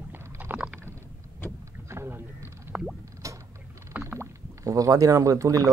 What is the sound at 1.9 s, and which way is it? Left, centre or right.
Vehicle, right.